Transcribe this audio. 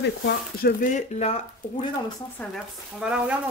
Quoi? Je vais la rouler dans le sens inverse. On va la regarder.